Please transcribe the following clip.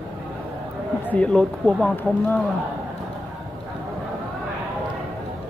សៀកលោតខ្ពស់បងធំណាស់បាទ។